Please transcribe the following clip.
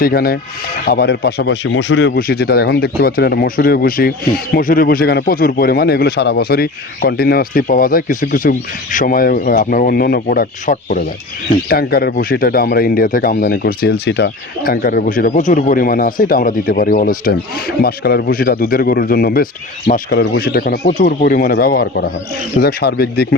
এখানে আবার এর পাশাপাশি মসুরের ভুসি, যেটা এখন দেখতে পাচ্ছেন এটা মসুরের ভুসি। মসুরের ভুসি এখানে প্রচুর পরিমাণে, এগুলো সারা বছরই কন্টিনিউয়াসলি পাওয়া যায়। কিছু কিছু সময় আপনার অন্য অন্য প্রোডাক্ট শর্ট পড়ে যায়। অ্যাঙ্কারের ভুসিটা এটা আমরা ইন্ডিয়া থেকে আমদানি করছি, এলসিটা অ্যাঙ্কারের ভুসিটা প্রচুর পরিমাণে আছে, এটা আমরা দিতে পারি অলওয়েজ টাইম। মাসকালের ভুসিটা দুধের গরুর জন্য বেস্ট। মাসকালের ভুসিটা এখানে প্রচুর পরিমাণে ব্যবহার করা হয়। তো যাক, সার্বিক দিক।